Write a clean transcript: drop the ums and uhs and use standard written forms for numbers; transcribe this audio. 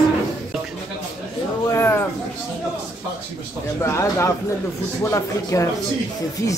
هو دابا عاد عرفنا le football africain c'est.